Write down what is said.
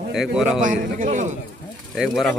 एक बोरा हो एक बोरा।